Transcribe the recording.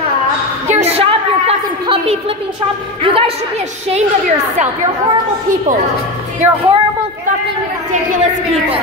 Your shop, your fucking puppy flipping shop. You guys should be ashamed of yourself. You're horrible people. You're horrible fucking ridiculous people.